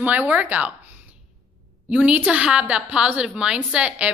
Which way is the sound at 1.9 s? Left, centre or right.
Right.